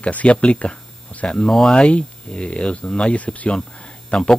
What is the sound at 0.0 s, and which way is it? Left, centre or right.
A man's voice, left.